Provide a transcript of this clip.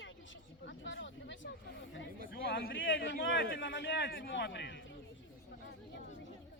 Все, Андрей, внимательно на мяч смотрит.